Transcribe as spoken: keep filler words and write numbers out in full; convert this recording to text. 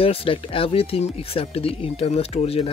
Select everything except the internal storage and